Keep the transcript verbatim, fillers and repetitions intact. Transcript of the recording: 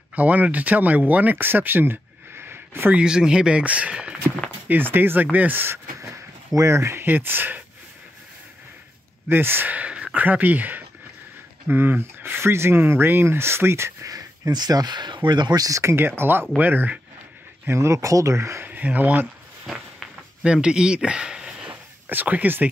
I wanted to tell my one exception for using hay bags is days like this where it's this crappy mm, freezing rain, sleet and stuff, where the horses can get a lot wetter and a little colder, and I want them to eat as quick as they